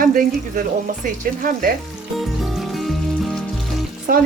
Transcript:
Hem rengi güzel olması için hem de sadece.